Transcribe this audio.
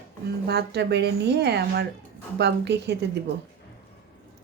ভাতটা বেড়ে নিয়ে আমার বাবুকে খেতে দিব।